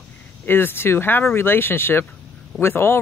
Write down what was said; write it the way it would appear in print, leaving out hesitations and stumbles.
is to have a relationship with all